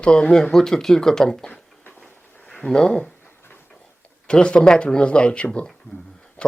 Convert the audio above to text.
То міг бути тільки там, ну, 300 метрів, не знаю, чи було. То